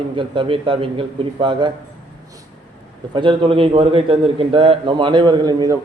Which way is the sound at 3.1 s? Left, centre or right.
Right.